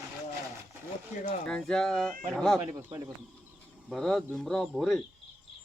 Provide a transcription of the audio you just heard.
त्यांच्या घरात भरत भीमराव भोरे.